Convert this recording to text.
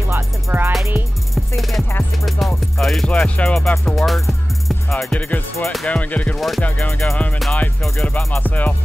Lots of variety. Seeing fantastic results. Usually I show up after work, get a good sweat going, get a good workout going, go home at night, feel good about myself.